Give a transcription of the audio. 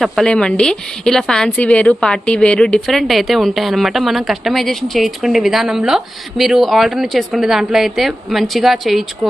చెప్పలేమండి. ఇలా ఫ్యాన్సీ వేరు, పార్టీ వేరు, డిఫరెంట్ అయితే ఉంటాయన్నమాట. మనం కస్టమైజేషన్ చేయించుకునే విధానంలో మీరు ఆల్టర్నేట్ చేసుకునే దాంట్లో అయితే మంచిగా చేయించుకో.